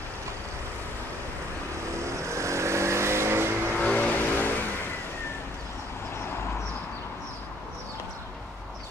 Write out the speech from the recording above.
(no speech)